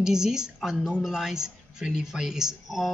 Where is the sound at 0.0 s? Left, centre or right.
Centre.